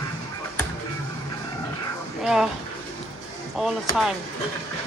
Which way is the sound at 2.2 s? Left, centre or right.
Centre.